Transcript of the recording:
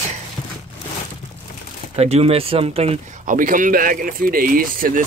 If I do miss something, I'll be coming back in a few days to this.